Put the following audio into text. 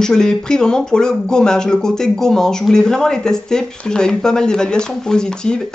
Je l'ai pris vraiment pour le gommage, le côté gommant. Je voulais vraiment les tester puisque j'avais eu pas mal d'évaluations positives.